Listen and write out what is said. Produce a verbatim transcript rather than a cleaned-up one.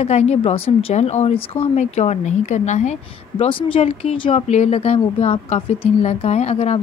लगाएंगे blossom jail और इसको हमें क्योर नहीं करना है। ब्लॉसम जेल की जो आप लेयर लगाएं वो भी आप काफ़ी थिन लगाएं। अगर आप।